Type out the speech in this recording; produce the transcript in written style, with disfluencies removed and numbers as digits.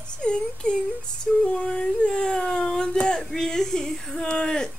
Sinking sword. Oh, that really hurt.